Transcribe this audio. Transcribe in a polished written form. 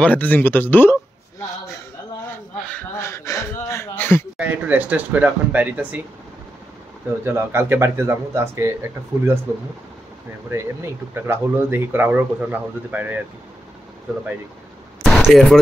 আবার হাতে জিম করতেছে দূর। একটু রেস্ট টেস্ট করে এখন বাইরেতেছি। তো চলো কালকে বাড়িতে যাবো, তো আজকে একটা ফুল গাছ লমু, এরপরে এমনি টুকটাক রাহুলও দেখি, রাহুলের কোথাও রাহুল যদি বাইরে আর কি, চলো বাইরে। এরপরে।